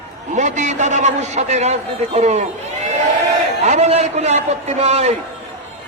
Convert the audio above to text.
মোদি দাদাবাবুর সাথে রাজনীতি করুক, আমাদের কোনো আপত্তি নাই।